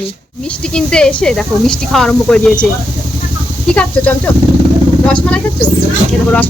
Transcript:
মিষ্টি কিনতে এসে দেখো মিষ্টি খাওয়া আরম্ভ করে দিয়েছে। কি খাচ্ছ? চমচম, রসমালাই খাচ্ছ? এই দেখো রস।